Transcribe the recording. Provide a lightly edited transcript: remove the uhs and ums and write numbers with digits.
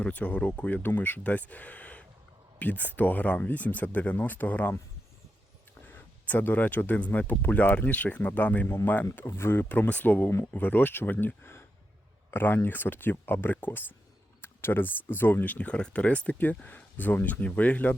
Цього року, я думаю, що десь під 100 грам, 80-90 грам. Це, до речі, один з найпопулярніших на даний момент в промисловому вирощуванні ранніх сортів абрикос. Через зовнішні характеристики, зовнішній вигляд.